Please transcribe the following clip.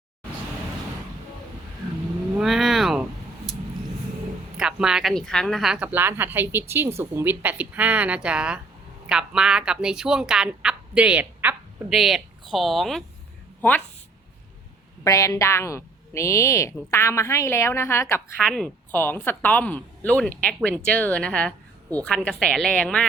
ว้าว กลับมากันอีกครั้งนะคะ กับร้านหทัยฟิชชิ่งสุขุมวิท 85 นะจ๊ะ กลับมากับในช่วงการอัปเดตของ ฮอต แบรนด์ดัง นี่หนูตามมาให้แล้วนะคะ กับคันของสตอมรุ่น Adventure นะคะโหคันกระแสแรงมาก